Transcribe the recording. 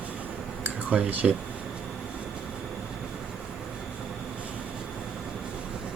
ค่อยๆเช็ด